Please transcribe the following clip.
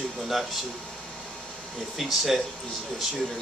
When not to shoot. Your feet set, he's a good shooter.